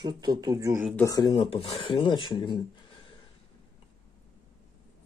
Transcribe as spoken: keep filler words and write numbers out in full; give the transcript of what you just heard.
Что-то тут уже до хрена понахреначили.